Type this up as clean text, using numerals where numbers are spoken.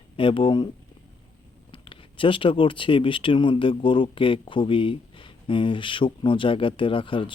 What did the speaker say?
এবং চেষ্টা করছি বৃষ্টির মধ্যে গরুকে খুবই শুকনো জায়গাতে রাখার।